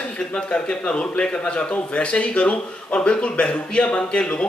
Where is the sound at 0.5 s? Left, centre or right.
Left.